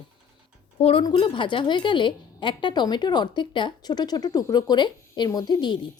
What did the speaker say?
ফোড়নগুলো ভাজা হয়ে গেলে একটা টমেটোর অর্ধেকটা ছোট ছোট টুকরো করে এর মধ্যে দিয়ে দিচ্ছি।